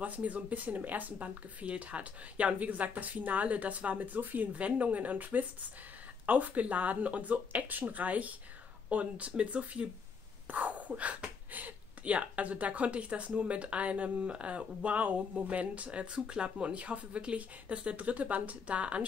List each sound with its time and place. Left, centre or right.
0.0 s speech: right
4.6 s speech: right